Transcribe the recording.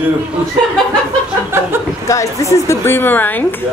Guys, this is the boomerang.